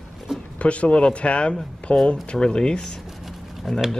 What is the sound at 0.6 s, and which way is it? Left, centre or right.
Speech, left.